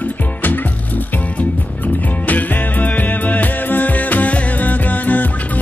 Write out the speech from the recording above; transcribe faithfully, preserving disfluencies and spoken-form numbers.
You're never, ever, ever, ever, ever gonna.